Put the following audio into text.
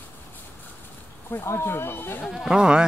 Quite agile little thing. All right.